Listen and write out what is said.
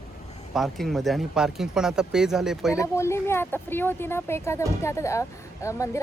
पार्किंगमध्ये आणि पार्किंग पण आता पे झाले पहिले. त्याला बोलली मी आता फ्री होती ना, पे का, तर ते आता मंदिर.